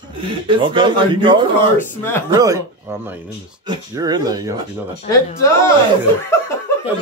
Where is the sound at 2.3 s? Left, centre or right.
Centre.